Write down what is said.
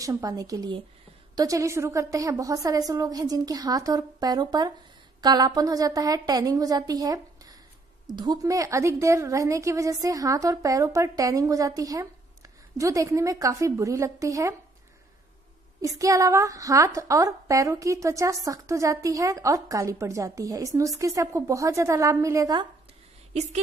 पाने के लिए। तो चलिए शुरू करते हैं। बहुत सारे ऐसे लोग हैं जिनके हाथ और पैरों पर कालापन हो जाता है, टैनिंग हो जाती है। धूप में अधिक देर रहने की वजह से हाथ और पैरों पर टैनिंग हो जाती है, जो देखने में काफी बुरी लगती है। इसके अलावा हाथ और पैरों की त्वचा सख्त हो जाती है और काली पड़ जाती है। इस नुस्खे से आपको बहुत ज्यादा लाभ मिलेगा। इसके